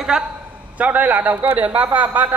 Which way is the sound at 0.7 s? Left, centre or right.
Right.